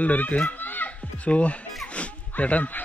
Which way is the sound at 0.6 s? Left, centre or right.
Left.